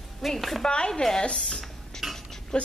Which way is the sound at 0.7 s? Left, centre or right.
Left.